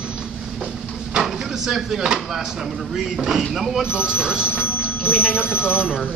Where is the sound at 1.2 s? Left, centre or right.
Centre.